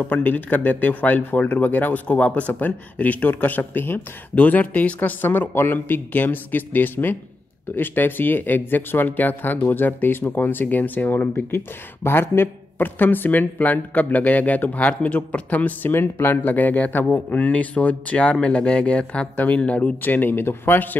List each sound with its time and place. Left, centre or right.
0.0 s speech: left
15.9 s speech: left
17.4 s speech: left
20.0 s speech: left